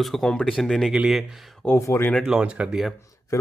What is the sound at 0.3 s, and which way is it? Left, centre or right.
Speech, centre.